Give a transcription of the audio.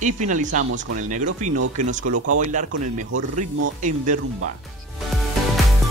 Y finalizamos con el Negro Fino, que nos colocó a bailar con el mejor ritmo en Derrumba.